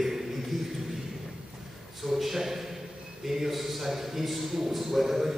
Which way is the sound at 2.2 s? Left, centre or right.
Centre.